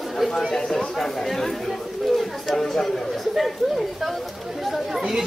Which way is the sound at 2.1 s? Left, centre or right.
Centre.